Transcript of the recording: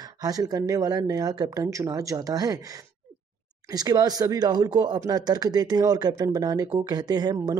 हासिल करने वाला नया कैप्टन चुना जाता है। इसके बाद सभी राहुल को अपना तर्क देते हैं और कैप्टन बनाने को कहते हैं।